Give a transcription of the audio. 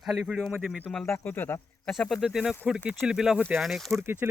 खाली व्हिडिओमध्ये मी तुम्हाला दाखवतो आता कशा पद्धतीनं खोडकी चिलबिला होते आणि खोडकी.